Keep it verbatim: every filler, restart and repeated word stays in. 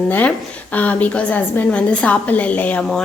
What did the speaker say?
இருந்தேன். Because husband வந்து சாப்பிடல இல்லையா.